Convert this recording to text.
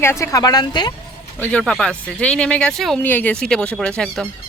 গেছে খাবার আনতে, ওই যে ওর পাপা আসছে, যেই নেমে গেছে অমনি এই যে সিটে বসে পড়েছে একদম।